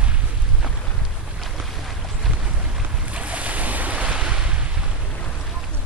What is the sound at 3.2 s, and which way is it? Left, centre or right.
Waves, right.